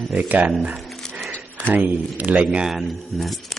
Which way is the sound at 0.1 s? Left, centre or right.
Right.